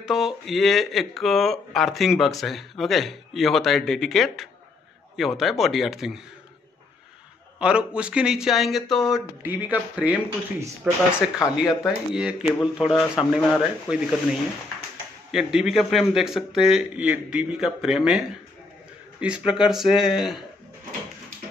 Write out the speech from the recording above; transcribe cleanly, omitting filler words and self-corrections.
तो ये एक अर्थिंग बॉक्स है। ओके, ये होता है डेडिकेट, ये होता है बॉडी अर्थिंग। और उसके नीचे आएंगे तो डीबी का फ्रेम कुछ इस प्रकार से खाली आता है। ये केबल थोड़ा सामने में आ रहा है, कोई दिक्कत नहीं है। ये डीबी का फ्रेम देख सकते हैं, ये डीबी का फ्रेम है इस प्रकार से।